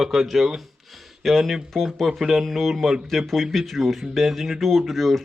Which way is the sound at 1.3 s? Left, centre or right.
Centre.